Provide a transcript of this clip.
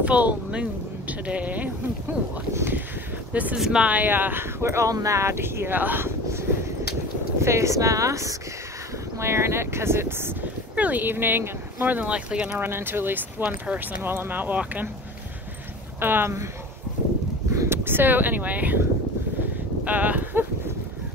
Full moon today. This is my we're all mad here face mask. I'm wearing it because it's early evening and more than likely going to run into at least one person while I'm out walking. So anyway,